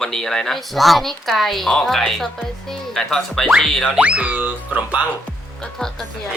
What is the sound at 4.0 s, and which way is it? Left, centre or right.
Music, centre.